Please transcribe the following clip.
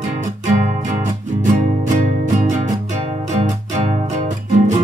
(no speech)